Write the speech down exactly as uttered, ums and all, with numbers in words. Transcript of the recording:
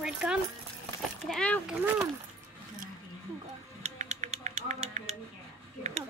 Red gun. Get it out, come on. Oh, God.